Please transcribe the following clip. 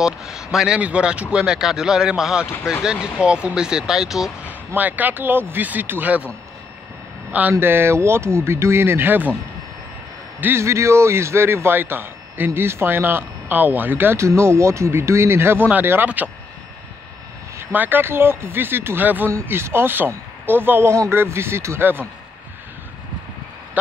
My name is Brother Chukwuemeka. The Lord led my heart to present this powerful message titled, My Catalog Visit to Heaven and what we'll be doing in heaven. This video is very vital in this final hour. You get to know what we'll be doing in heaven at the rapture. My catalog visit to heaven is awesome. Over 100 visits to heaven.